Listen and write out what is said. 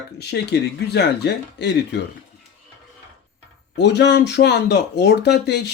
Şekeri güzelce eritiyorum. Ocağım şu anda orta ateş.